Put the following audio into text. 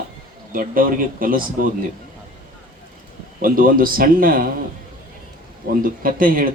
ದೊಡ್ಡವರಿಗೆ ಕಲಿಸ್ಬೋದು ನೀವು. ಒಂದು ಒಂದು ಸಣ್ಣ ಒಂದು ಕತೆ.